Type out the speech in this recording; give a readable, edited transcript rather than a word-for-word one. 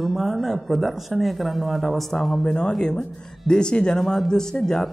නිර්මාණ ප්‍රදර්ශනය කරන්න ඔයාට අවස්ථාව හම්බ වෙනවා වගේම දේශීය ජනමාධ්‍ය ඔස්සේ.